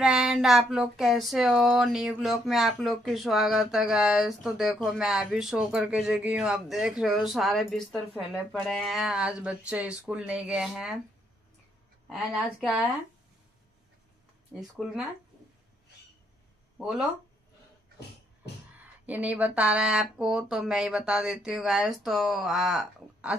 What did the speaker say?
Friend, आप लोग कैसे हो? न्यू ब्लॉग में आप लोग की स्वागत है गाइस। तो देखो मैं अभी सो करके जगी हूँ, आप देख रहे हो सारे बिस्तर फैले पड़े हैं। आज बच्चे स्कूल नहीं गए हैं। एंड आज क्या है स्कूल में, बोलो? ये नहीं बता रहा है आपको तो मैं ही बता देती हूँ गाइस। तो आज।